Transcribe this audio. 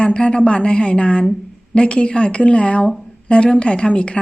การแพร่ระบาดในไหหนานได้คลี่คลายขึ้นแล้ว และเริ่มถ่ายทำอีกครั้ง